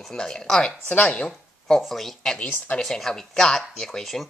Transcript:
Familiar. Alright, so now you, hopefully, at least, understand how we got the equation.